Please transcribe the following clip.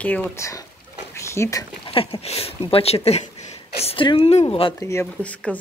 Такий от вхід. Бачите, стрімнуватий, я би сказала.